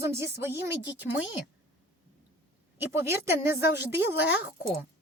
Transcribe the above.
Зі своїми дітьми. І повірте, не завжди легко.